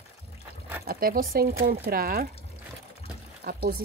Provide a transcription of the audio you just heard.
Até você encontrar a posição.